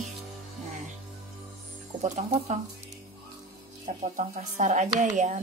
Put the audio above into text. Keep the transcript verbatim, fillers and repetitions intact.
Nah, aku potong-potong. Kita potong kasar aja ya.